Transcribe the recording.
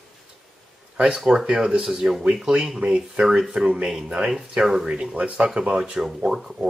Hi Scorpio, this is your weekly May 3rd through May 9th tarot reading. Let's talk about your work or